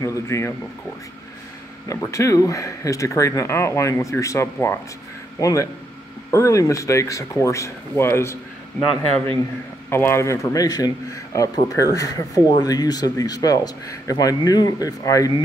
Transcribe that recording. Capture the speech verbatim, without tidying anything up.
Of the G M, of course. Number two is to create an outline with your subplots. One of the early mistakes, of course, was not having a lot of information uh, prepared for the use of these spells. If I knew, if I knew